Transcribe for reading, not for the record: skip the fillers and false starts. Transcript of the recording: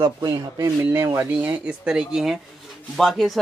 आपको यहाँ पे मिलने वाली हैं, इस तरह की हैं। बाकी।